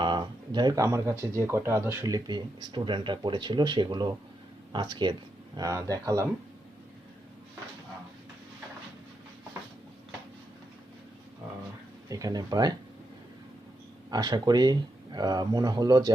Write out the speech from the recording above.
যাই হোক, আমার কাছে যে কটা আদর্শ লিপি স্টুডেন্টরা করেছিল সেগুলো আজকে দেখালাম। এখানে পায়। আশা করি মনে হলো যে।